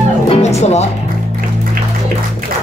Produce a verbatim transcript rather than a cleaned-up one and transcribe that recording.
Thanks a lot.